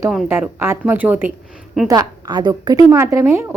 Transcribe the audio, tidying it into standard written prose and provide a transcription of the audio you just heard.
ఉంటారు, ఆత్మజ్యోతి. ఇంకా అదొక్కటి మాత్రమే.